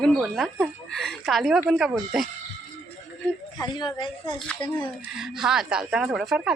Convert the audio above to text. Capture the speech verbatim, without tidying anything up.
बोल ना, खाली वाकून का बोलते? खाली बघायचं असतं ना. हां, चालताना थोडंफार खाली.